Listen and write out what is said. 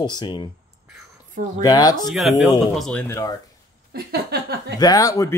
Scene. For real? That's You gotta build the puzzle in the dark. That would be.